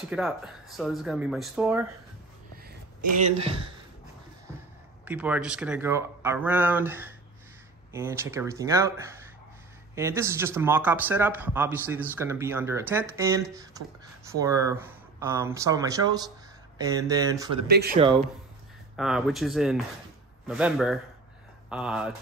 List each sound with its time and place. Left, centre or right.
0.1 s speech: centre
3.3 s a man's voice: centre
5.0 s a man's voice: centre
17.6 s speech: right
17.9 s a man's voice: centre
18.9 s speech: centre